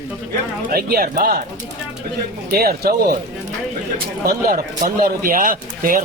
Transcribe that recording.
11, 12, 13, 14, 15, 15 રૂપિયા, 13.